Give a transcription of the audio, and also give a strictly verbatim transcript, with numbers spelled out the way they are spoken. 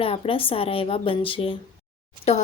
આપણા સારા એવા બનશે. તો.